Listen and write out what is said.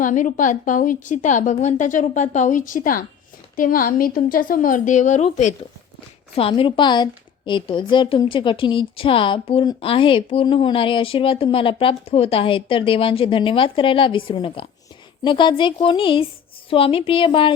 स्वामी रूपात पाहू इच्छिता, भगवंताच्या रूपात पाहू इच्छिता, तेव्हा मी तुमच्यासमोर देवरूप येतो, स्वामी रूपात येतो. जर तुमची कठीण इच्छा पूर्ण आहे, पूर्ण होणारे आशीर्वाद तुम्हाला प्राप्त होत आहेत, तर देवांचे धन्यवाद करायला विसरू नका. जे कोणी स्वामीप्रिय बाळ.